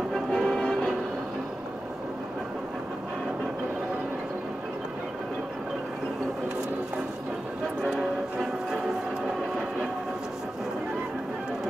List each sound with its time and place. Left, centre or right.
0.1 s music: centre